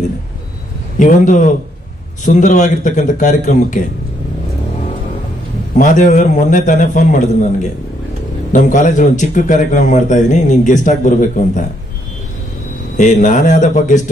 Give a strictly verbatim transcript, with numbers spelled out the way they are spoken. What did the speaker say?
ಈ ಒಂದು ಸುಂದರವಾಗಿರ್ತಕ್ಕಂಥ ಕಾರ್ಯಕ್ರಮಕ್ಕೆ ಮಹಾದೇವ್ ಅವರು ಮೊನ್ನೆ ತಾನೇ ಫೋನ್ ಮಾಡಿದ್ರು ನನಗೆ, ನಮ್ಮ ಕಾಲೇಜಲ್ಲಿ ಒಂದು ಚಿಕ್ಕ ಕಾರ್ಯಕ್ರಮ ಮಾಡ್ತಾ ಇದೀನಿ, ನೀನ್ ಗೆಸ್ಟ್ ಆಗಿ ಬರಬೇಕು ಅಂತ. ಏ ನಾನೇ ಆದಪ್ಪ ಗೆಸ್ಟ್.